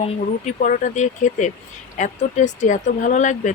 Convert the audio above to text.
রুটি পরোটা দিয়ে খেতে এত টেস্টি, এত ভালো লাগবে।